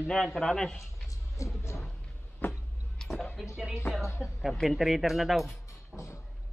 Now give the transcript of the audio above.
Na yan, si Ramesh. Carpenter. Carpenter na daw.